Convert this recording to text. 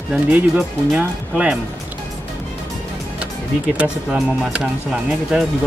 Dan dia juga punya klem. Jadi kita setelah memasang selangnya, kita juga